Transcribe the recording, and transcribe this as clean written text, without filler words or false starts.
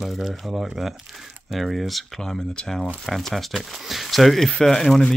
Logo, I like that. There he is, climbing the tower. Fantastic. So if anyone in the